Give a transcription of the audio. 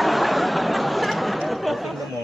Tingnan mo.